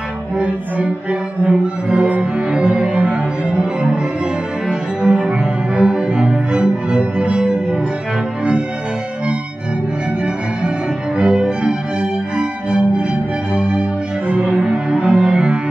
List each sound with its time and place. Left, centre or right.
1.4 s music: right
5.0 s music: centre
11.1 s music: centre